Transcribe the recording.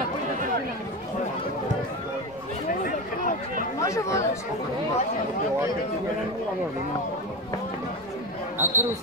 Može voda? A prvu.